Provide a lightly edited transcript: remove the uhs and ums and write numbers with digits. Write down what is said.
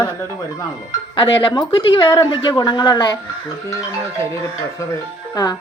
നല്ലൊരു മരുന്നാണല്ലോ. അതെയല്ലേ. മുക്കുറ്റിക്ക് വേറെ എന്തൊക്കെയാ ഗുണങ്ങളുള്ളേ? മുക്കൂറ്റി നമ്മുടെ ശരീര പ്രഷർ,